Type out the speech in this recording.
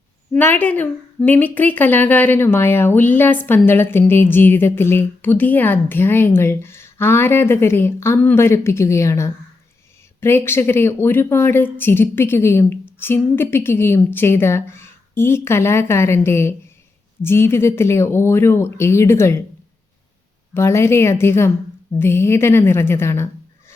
നടനും മിമിക്രി കലാകാരനുമായ ഉല്ലാസ് പന്തളത്തിന്റെ ജീവിതത്തിലെ പുതിയ അധ്യായങ്ങൾ ആരാധകരെ അമ്പരപ്പിക്കുകയാണ്. പ്രേക്ഷകരെ ഒരുപാട് ചിരിപ്പിക്കുകയും ചിന്തിപ്പിക്കുകയും ചെയ്ത ഈ കലാകാരന്റെ ജീവിതത്തിലെ ഓരോ ഏടുകൾ വളരെയധികം വേദന നിറഞ്ഞതാണ്.